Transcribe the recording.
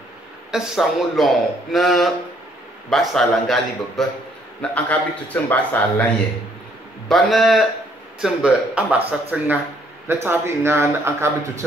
Nsan ŋu lɔn ni baasaln gaa lii bi bi, ni aan kaa bii tun tin baasaln ye. Ba ni tin bi aan baa san ti ŋa, ni taa bi ŋa ni aan kaa bii tun tin.